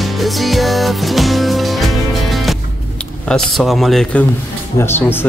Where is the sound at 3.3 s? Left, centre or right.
Centre.